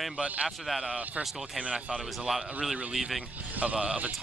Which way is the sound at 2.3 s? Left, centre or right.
Centre.